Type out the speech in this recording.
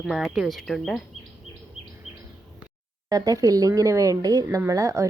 മാറ്റി വെച്ചിട്ടുണ്ട്. അകത്തെ ഫില്ലിങ്ങിന് വേണ്ടി നമ്മൾ ഒരു